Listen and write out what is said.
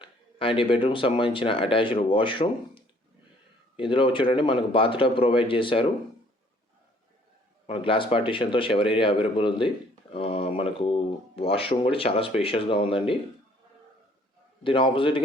And ఈ bedroom సంబంధించిన attached washroom. ఇందులో చూడండి, మనకు bath tub provide చేశారు. మన గ్లాస్ పార్టీషన్తో shower area available ఉంది. మనకు వాష్రూమ్ కూడా చాలా స్పేషియస్గా ఉందండి. దీని ఆపోజిట్గా.